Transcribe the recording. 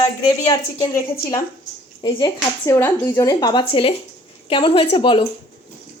Gravy আর chicken রেখেছিলাম, এই যে খাচ্ছে ওরা দুইজনে, বাবা ছেলে। কেমন হয়েছে বলো?